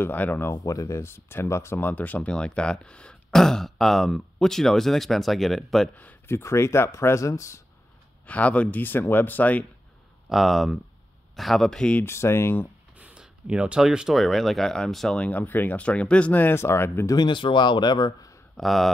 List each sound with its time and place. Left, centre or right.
0.0 s speech: left
0.7 s speech: left
1.8 s speech: left; by 5.9 s centre
6.2 s speech: left
8.3 s speech: left
10.3 s speech: centre
12.0 s speech: left
12.9 s a sound: centre
13.7 s speech: centre
15.1 s speech: left
16.5 s speech: left
17.0 s a man's voice: left
18.6 s speech: centre